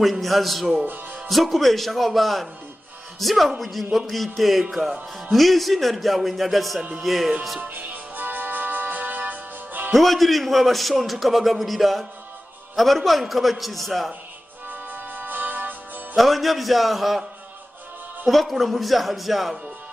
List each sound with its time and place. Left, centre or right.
0.0 s a man's voice: centre
7.6 s music: right
9.9 s a man's voice: centre
14.7 s music: right
16.2 s a man's voice: centre
18.3 s a man's voice: centre